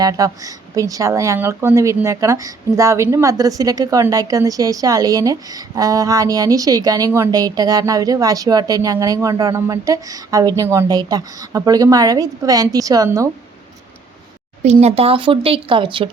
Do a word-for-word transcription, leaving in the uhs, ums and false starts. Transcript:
കേട്ടോ. അപ്പോൾ ഇൻഷാ അള്ളാ ഞങ്ങൾക്കൊന്ന് വിരുന്ന് വെക്കണം. പിന്നെ അവന് മദ്രസയിലൊക്കെ കൊണ്ടാക്കി വന്ന ശേഷം അളിയന് ഹാനിയാനെയും ഷെയ്ഖാനെയും കൊണ്ടുപോയിട്ട്, കാരണം അവർ വാശി പാട്ടെ ഞങ്ങളെയും കൊണ്ടുപോകണം പറഞ്ഞിട്ട് അവരിനെയും കൊണ്ടുപോയിട്ടാ. അപ്പോഴേക്കും മഴ പെയ്തപ്പോൾ വേഗം തിരിച്ച് വന്നു. പിന്നെ ദാ ഫുഡ് കഴിക്കാൻ വെച്ചു.